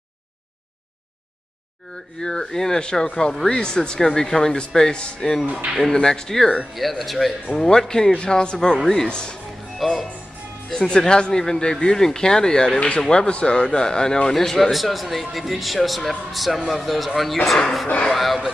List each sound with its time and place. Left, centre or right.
2.1 s speech: centre
4.9 s speech: left
5.5 s speech: right
5.9 s speech: centre
6.7 s a man's voice: centre
9.8 s music: centre
10.7 s speech: centre
14.3 s a man's voice: centre